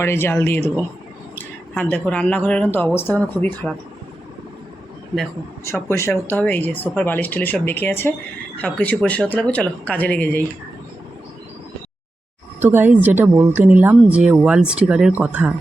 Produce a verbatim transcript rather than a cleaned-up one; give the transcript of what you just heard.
পরে জাল দিয়ে দেবো। আর দেখো, রান্নাঘরের কিন্তু অবস্থা কিন্তু খুবই খারাপ। দেখো, সব পরিষ্কার করতে হবে। এই যে সোফার বালিশ টালিশ সব বেঁকে আছে, সব কিছু পরিষ্কার করতে লাগবে। চলো, কাজে লেগে যাই। তো গাইজ, যেটা বলতে নিলাম যে ওয়াল স্টিকারের কথা।